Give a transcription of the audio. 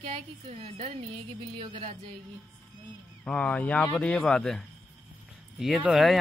क्या है कि डर नहीं है कि बिल्ली वगैरह आ जाएगी। हाँ, यहाँ पर ये बात है, ये तो है।